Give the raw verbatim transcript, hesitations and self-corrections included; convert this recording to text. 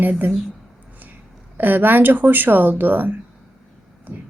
Denedim. Ee, bence hoş oldu.